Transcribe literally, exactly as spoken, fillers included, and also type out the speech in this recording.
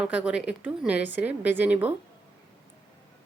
হালকা করে একটু নেড়ে চেড়ে ভেজে নিব।